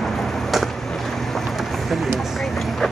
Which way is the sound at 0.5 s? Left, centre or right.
Centre.